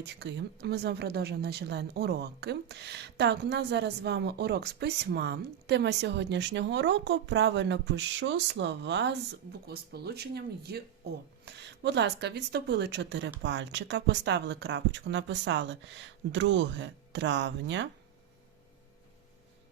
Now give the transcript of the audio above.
Батьки, ми з вами продовжуємо наші онлайн-уроки. Так, у нас зараз з вами урок з письма. Тема сьогоднішнього уроку – правильно пишу слова з буквосполученням ЙО. Будь ласка, відступили 4 пальчика, поставили крапочку, написали 2 травня.